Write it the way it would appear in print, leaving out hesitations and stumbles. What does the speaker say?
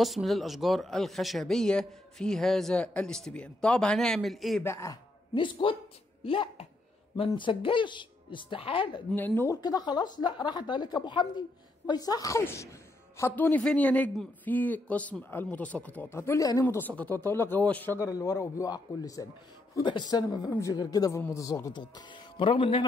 قسم للأشجار الخشبية في هذا الاستبيان. طب هنعمل إيه بقى؟ نسكت؟ لا، ما نسجلش، استحالة نقول كده خلاص، لا راحت عليك يا أبو حمدي، ما يصحش. حطوني فين يا نجم؟ في قسم المتساقطات. هتقول لي يعني إيه متساقطات؟ أقول لك هو الشجر اللي ورقة بيقع كل سنة. بس أنا ما بفهمش غير كده في المتساقطات، بالرغم ان إحنا.